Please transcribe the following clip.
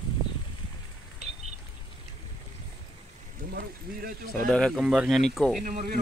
Saudara kembarnya Niko.